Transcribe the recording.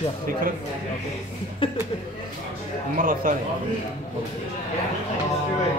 Secret المرة الثانية.